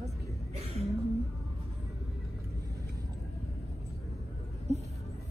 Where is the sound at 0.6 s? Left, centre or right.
Right.